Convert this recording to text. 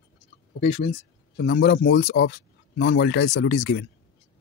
Okay students, so number of moles of non-volatile solute is given.